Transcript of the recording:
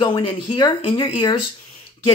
Going in here, in your ears.